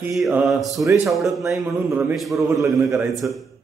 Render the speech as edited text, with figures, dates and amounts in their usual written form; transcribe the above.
की सुरेश आवडत नाही म्हणून रमेश बरोबर लग्न करायचं.